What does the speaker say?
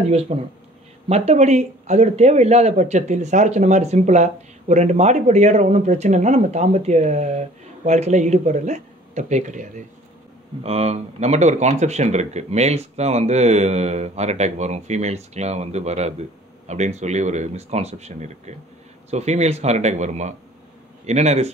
Use பண்ணணும். மற்றபடி அதோட தேவை இல்லாத பட்சத்தில் சார் சொன்ன மாதிரி சிம்பிளாக ஒரு 2 மாடிப்படி ஏறுற ஒன்றும் பிரச்சனை இல்லைன்னா நம்ம தாம்பத்திய வாழ்க்கையில் ஈடுபடுறதுல தப்பே கிடையாது. நம்மகிட்ட ஒரு கான்செப்ஷன் இருக்குது, மேல்ஸ்க்கு தான் வந்து ஹார்ட் அட்டாக் வரும், ஃபீமேல்ஸ்க்குலாம் வந்து வராது அப்படின்னு சொல்லி ஒரு மிஸ்கான்செப்ஷன் இருக்குது. ஸோ ஃபீமேல்ஸ்க்கு ஹார்ட் அட்டாக் வருமா? என்னென்ன ரிஸ்க்?